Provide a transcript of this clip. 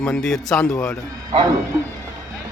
मंदिर, चांदवड.